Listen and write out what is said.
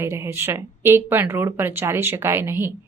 રહે છે. એક પણ રોડ પર ચાલી શકાય નહીં.